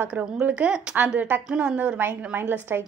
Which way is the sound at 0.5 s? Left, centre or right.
Centre.